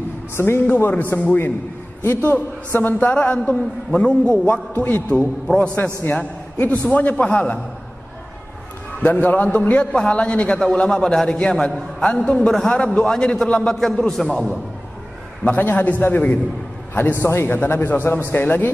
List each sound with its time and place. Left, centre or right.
0.7 s a man's voice: left
6.6 s a man's voice: left
9.0 s a man's voice: left; by 14.5 s centre
15.4 s a man's voice: left